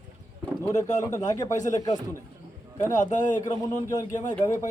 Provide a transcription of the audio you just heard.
100 ఎకరాలు ఉంటే నాకే పైసలు లెక్క వస్తున్నాయి. కానీ అర్ధ ఎకరం ఉన్నోనికి వానికి ఏమై గవే.